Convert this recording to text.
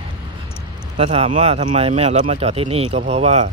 ถ้าถามว่าทำไมไม่เอารถมาจอดที่นี่ก็เพราะว่า